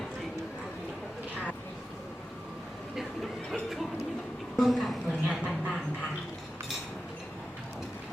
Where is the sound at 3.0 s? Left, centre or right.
Centre.